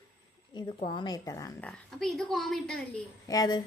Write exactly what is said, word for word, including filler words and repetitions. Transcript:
ഇത് കോമയിട്ടതാണ്ടാ. അപ്പൊ ഇത് കോമ ഇട്ടതല്ലേ? ഏത്?